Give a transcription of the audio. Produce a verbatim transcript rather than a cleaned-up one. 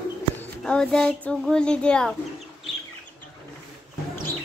او دا څو ګولې دی.